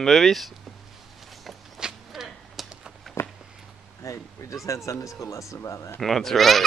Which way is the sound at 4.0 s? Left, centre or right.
Left.